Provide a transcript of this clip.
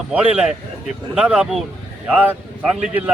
Model आहे ते पुन्हा राबवून या सांगली जिल्हा.